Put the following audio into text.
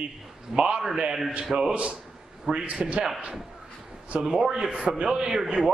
Modern adage goes, breeds contempt. So the more you're familiar you